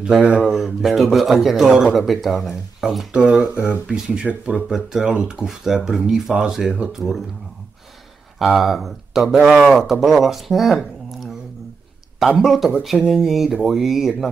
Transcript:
Byl to byl autor písniček pro Petra Lutku v té první fázi jeho tvorby. A to bylo vlastně, tam bylo to ocenění dvojí, jednak.